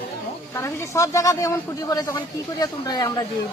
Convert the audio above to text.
তারা কইছে, সব জায়গা দিয়ে এমন ফুটি পড়ে, তখন কি করিয়া তোমরা আমরা দিই?